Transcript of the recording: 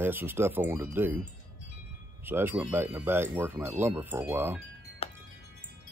I had some stuff I wanted to do, so I just went back in the back and worked on that lumber for a while.